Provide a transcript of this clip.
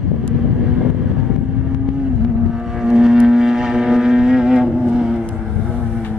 (no speech)